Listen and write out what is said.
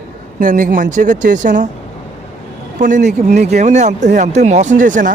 నేను నీకు మంచిగా చేశాను. పోనీ నీకేమైనా అంత మోసం చేశానా?